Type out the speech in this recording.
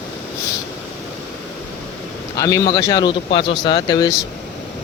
आम्ही मगाशी आलो होतो 5 वाजता, त्यावेळेस.